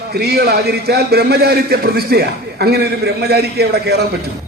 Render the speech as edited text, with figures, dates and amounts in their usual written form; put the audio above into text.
സ്ത്രീകൾ ആചരിച്ചാൽ ബ്രഹ്മചാരിത്യ പ്രതിഷ്ഠയാ. അങ്ങനെ ഒരു ബ്രഹ്മചാരിക്ക് അവിടെ കയറാൻ പറ്റും.